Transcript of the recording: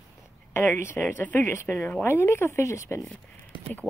Energy spinner. It's a fidget spinner. Why do they make a fidget spinner? Like,